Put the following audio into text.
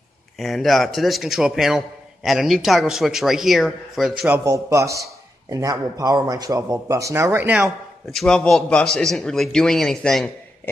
And to this control panel, add a new toggle switch right here for the 12-volt bus, and that will power my 12-volt bus. Now, right now, the 12-volt bus isn't really doing anything.